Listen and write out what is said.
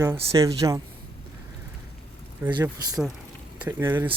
Sevcan, Recep Usta teknelerin.